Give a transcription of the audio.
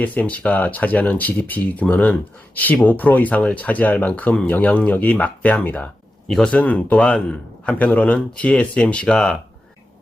TSMC가 차지하는 GDP 규모는 15% 이상을 차지할 만큼 영향력이 막대합니다. 이것은 또한 한편으로는 TSMC가